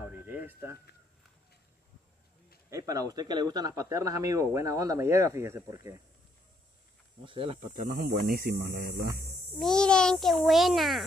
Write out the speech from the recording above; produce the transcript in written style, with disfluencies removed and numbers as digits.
Abrir esta. Ey, para usted que le gustan las paternas, amigo, buena onda me llega, fíjese, porque no sé, las paternas son buenísimas, la verdad. Miren qué buena.